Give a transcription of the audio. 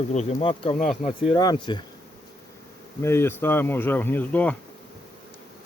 Друзі, матка в нас на цій рамці. Ми її ставимо вже в гніздо.